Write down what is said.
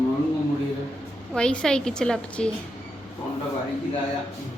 முழுங்க முடியல. வயசாயிக்கிச்சுல அப்பச்சி. தொண்டை வலிக்குதாயா.